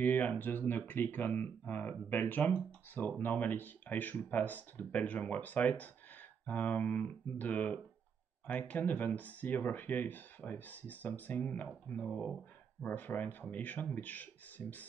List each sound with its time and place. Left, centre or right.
0.0 s speech: left
12.1 s speech: centre
12.8 s speech: left